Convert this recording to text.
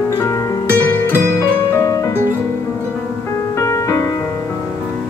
(no speech)